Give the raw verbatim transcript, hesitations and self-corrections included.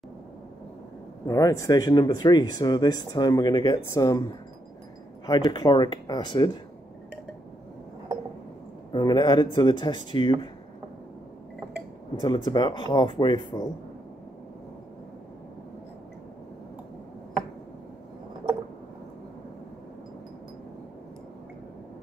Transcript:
All right, station number three. So this time we're gonna get some hydrochloric acid. I'm gonna add it to the test tube until it's about halfway full.